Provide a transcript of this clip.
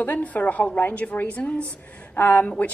Southern for a whole range of reasons, which